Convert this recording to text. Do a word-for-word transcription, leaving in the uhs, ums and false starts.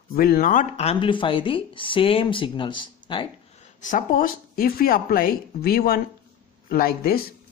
will not amplify the same signals, right? Suppose if we apply V one like this.